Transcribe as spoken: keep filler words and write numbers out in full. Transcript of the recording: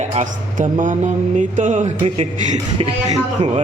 అస్తమానం నీతో.